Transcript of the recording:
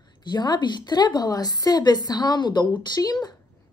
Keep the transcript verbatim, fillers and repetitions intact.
Ja bih trebala sebe samu da učim.